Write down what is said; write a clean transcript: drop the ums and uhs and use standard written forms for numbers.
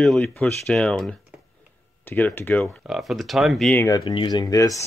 Really push down to get it to go. For the time being, I've been using this.